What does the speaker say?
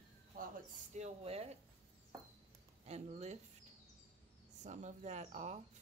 While it's still wet and lift some of that off.